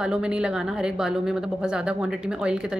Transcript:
बालों में नहीं लगाना, हर एक बालों में मतलब बहुत ज़्यादा क्वांटिटी में ऑयल की तरह।